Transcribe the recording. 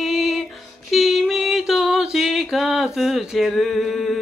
君と近づける。